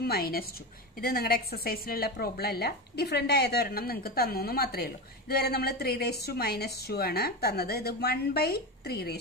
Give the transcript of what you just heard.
Minus 2. ഇത് നിങ്ങളുടെ എക്സസൈസിലുള്ള problem അല്ല, ഡിഫറെന്റ് ആയതൊരെണ്ണം നിങ്ങൾക്ക് തന്നു എന്ന് മാത്രമേ ഉള്ളൂ. ഇതുവരെ നമ്മൾ 3 raise to -2 ആണ് തന്നത്. ഇത് 1 by 3 raise.